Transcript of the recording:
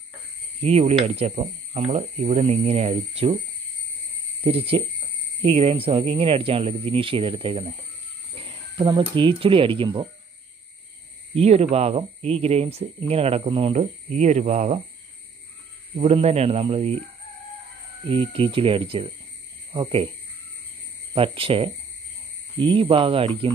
ഈ ഉളി അടിച്ചപ്പം നമ്മൾ ഇവിടെ നിന്ന് ഇങ്ങനെ അടിച്ചു, തിരിച്ച് ഈ ഗ്രെയിൻസ് നോക്കി ഇങ്ങനെ അടിച്ചാണല്ലോ ഇത് ഫിനിഷ് ചെയ്തെടുത്തേക്കുന്നത്. അപ്പോൾ നമ്മൾ കീച്ചുളി അടിക്കുമ്പോൾ ഈ ഒരു ഭാഗം ഈ ഗ്രെയിൻസ് ഇങ്ങനെ കിടക്കുന്നതുകൊണ്ട് ഈ ഒരു ഭാഗം ഇവിടുന്ന് തന്നെയാണ് നമ്മൾ ഈ കീച്ചുളി അടിച്ചത്. ഓക്കെ, പക്ഷേ ഈ ഭാഗം അടിക്കുമ്പോൾ